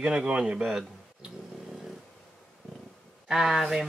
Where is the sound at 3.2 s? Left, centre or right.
Centre.